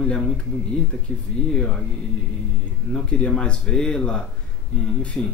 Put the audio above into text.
Mulher muito bonita que via e não queria mais vê-la, enfim.